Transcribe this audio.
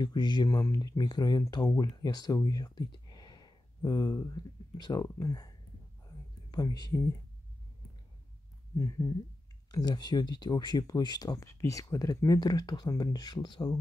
220 мың дейді. Микрорайон Таугүл, Яссауи жақ дейді. Мысалы, міне, помещение за все дейді. Общая площадь 65 квадрат метр, 91-жылы салынған.